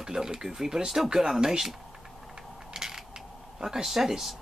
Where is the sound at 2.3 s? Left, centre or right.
Centre.